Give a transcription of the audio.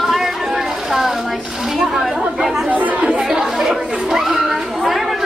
I remember like being I remember.